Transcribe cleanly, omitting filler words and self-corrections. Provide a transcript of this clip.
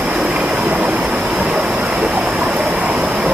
(no speech)